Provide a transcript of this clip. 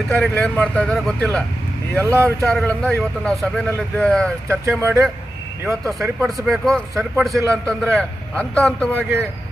ಅಧಿಕಾರಿಗಳು ಏನು ಮಾಡ್ತಾ ಇದ್ದಾರೆ ಗೊತ್ತಿಲ್ಲ. ಈ ಎಲ್ಲ ವಿಚಾರಗಳನ್ನು ಇವತ್ತು ನಾವು ಸಭೆಯಲ್ಲಿ ಚರ್ಚೆ ಮಾಡಿ ಇವತ್ತು ಸರಿಪಡಿಸಬೇಕು. ಸರಿಪಡಿಸಿಲ್ಲ ಅಂತಂದರೆ ಹಂತ ಹಂತವಾಗಿ.